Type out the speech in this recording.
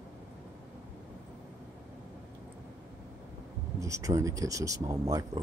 I'm just trying to catch a small micro